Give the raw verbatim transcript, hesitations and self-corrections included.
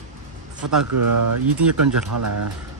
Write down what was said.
福大哥一定要跟着他来。